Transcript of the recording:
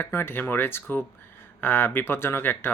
Arachnoid haemorrhage খুব বিপজ্জনক একটা।